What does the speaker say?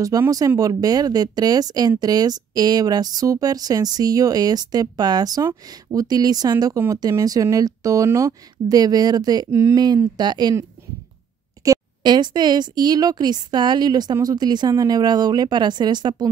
Los vamos a envolver de 3 en 3 hebras. Súper sencillo este paso, utilizando, como te mencioné, el tono de verde menta. Este es hilo cristal y lo estamos utilizando en hebra doble para hacer esta punta.